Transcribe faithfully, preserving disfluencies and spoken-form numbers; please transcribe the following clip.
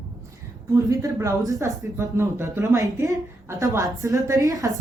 पूर्वी तर ब्लाऊजच अस्तित्वात नव्हता, तुला माहितीये? आता वाचलं तरी.